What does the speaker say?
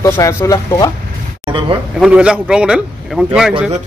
6.5 লাখ টকা। মডেল হয়। এখন 2017 মডেল। এখন কিমান ৰাখিছে?